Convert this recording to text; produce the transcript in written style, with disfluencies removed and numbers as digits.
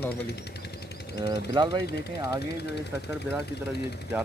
Normally. Bilal भाई देखें आगे जो ये सक्खर बैराज की तरफ ये जा।